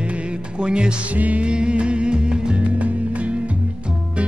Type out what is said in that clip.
Conheci.